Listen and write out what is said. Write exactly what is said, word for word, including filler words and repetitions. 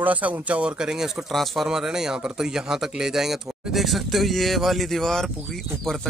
थोड़ा सा ऊंचा और करेंगे इसको, ट्रांसफार्मर है ना यहाँ पर, तो यहाँ तक ले जाएंगे थोड़ा। देख सकते हो ये वाली दीवार पूरी ऊपर तक।